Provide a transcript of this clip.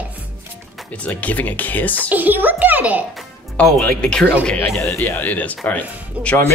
It's like giving a kiss? You look at it. Oh, like the, okay, I get it. Yeah, it is. All right. Show me.